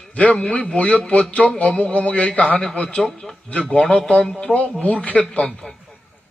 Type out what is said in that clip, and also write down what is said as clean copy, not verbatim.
যে মুই বইয়ত পড়ছং, অমুক অমুক এই কাহানি পড়ছং যে গণতন্ত্র মূর্খের তন্ত্র।